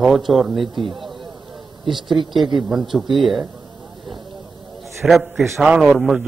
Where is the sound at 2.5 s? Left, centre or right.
Centre.